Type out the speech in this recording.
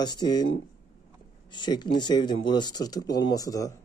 Lastiğin şeklini sevdim. Burası tırtıklı olması da.